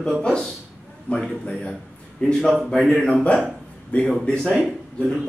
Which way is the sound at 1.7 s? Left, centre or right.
Centre.